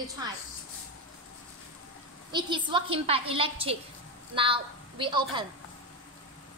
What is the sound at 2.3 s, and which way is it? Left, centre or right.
A woman's voice, centre.